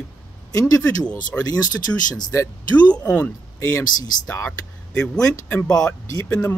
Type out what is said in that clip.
individuals or the institutions that do own AMC stock, they went and bought deep in the